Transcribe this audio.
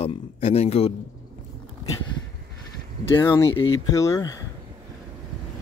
And then go down the A-pillar.